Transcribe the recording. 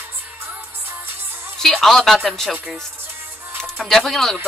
She all about them chokers. I'm definitely gonna look up the